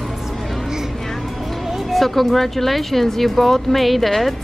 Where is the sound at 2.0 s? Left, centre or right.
Centre.